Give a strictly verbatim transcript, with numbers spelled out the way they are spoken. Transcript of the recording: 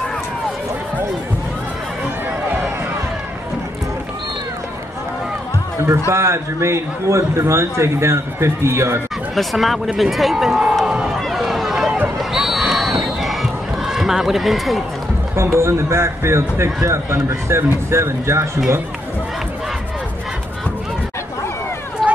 Number five, Jermaine Floyd with the run, taken down at the fifty yard. But somebody would have been taping. Somebody would have been taping. Fumble in the backfield picked up by number seventy-seven, Joshua.